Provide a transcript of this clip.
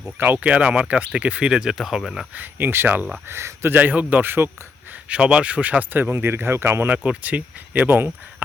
কাউকে আর আমার কাছ থেকে ফিরে যেতে হবে না ইনশাআল্লাহ। তো যাই হোক দর্শক, সবার সুস্বাস্থ্য এবং দীর্ঘায়ু কামনা করছি এবং।